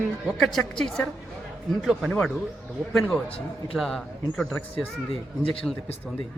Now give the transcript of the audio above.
ఒక్క చెక్ చేశారు. ఇంట్లో పనివాడు ఓపెన్గా వచ్చి ఇట్లా ఇంట్లో డ్రగ్స్ చేస్తుంది, ఇంజక్షన్లు తెప్పిస్తుంది.